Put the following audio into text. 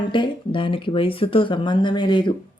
అంటే దానికి వయసుతో సంబంధమే లేదు.